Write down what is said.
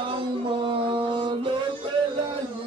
Ọmọ ló gbé lẹ́yìn.